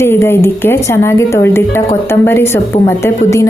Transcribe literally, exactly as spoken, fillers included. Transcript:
ಈಗ ಇದಕ್ಕೆ ಚೆನ್ನಾಗಿ ತೊಳೆದಿಟ್ಟ ಕೊತ್ತಂಬರಿ ಸೊಪ್ಪು ಮತ್ತು ಪುದೀನ.